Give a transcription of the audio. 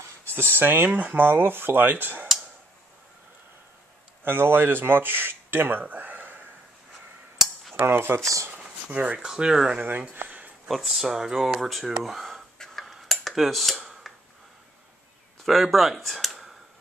It's the same model of light, and the light is much dimmer. I don't know if that's very clear or anything. Let's go over to this. It's very bright.